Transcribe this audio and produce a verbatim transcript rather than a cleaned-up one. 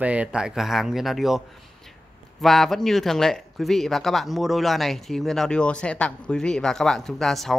Về tại cửa hàng Nguyên Audio. Và vẫn như thường lệ, quý vị và các bạn mua đôi loa này thì Nguyên Audio sẽ tặng quý vị và các bạn chúng ta sáu.